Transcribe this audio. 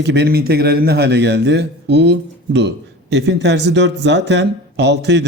Peki benim integralim ne hale geldi? U, du. F'in tersi 4 zaten 6 idi.